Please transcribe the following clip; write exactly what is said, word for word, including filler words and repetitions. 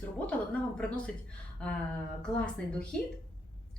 Роботу, але вона вам приносить е, класний дохід.